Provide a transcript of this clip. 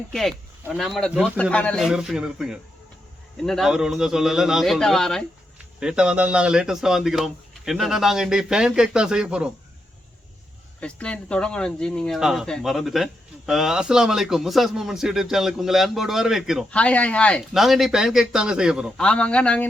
Cake நம்மட தோசை காணல. நிறுத்துங்க நிறுத்துங்க. என்னடா? அவர் ஒழுங்கா சொல்லல, நான் சொல்றேன். லேட்டா வாரேன். லேட்டா வந்தாலும் நாங்க லேட்டஸ்டா வந்துக்கிறோம். என்னன்னா நாங்க இன்றைக்கு பேன் கேக் தான் செய்ய போறோம். ஃபர்ஸ்ட்ல இருந்து தொடங்கணும் ஜி நீங்க. மறந்துட்டேன். அஸ்ஸலாமு அலைக்கும், முசாஸ் மூமெண்ட்ஸ் யூடியூப் சேனலுக்கு உங்களை அன்போடு வரவேற்கிறோம். Hi hi hi. நாங்க இன்றைக்கு பேன் கேக் தாங்க செய்ய போறோம். ஆமாங்க, நாங்க.